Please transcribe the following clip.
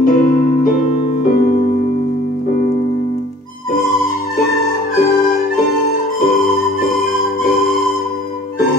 (no speech)